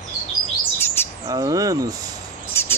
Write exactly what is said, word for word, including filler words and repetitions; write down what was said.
Há anos.